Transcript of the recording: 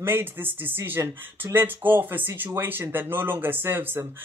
Made this decision to let go of a situation that no longer serves him.